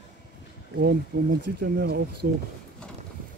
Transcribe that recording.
Und man sieht dann ja auch so.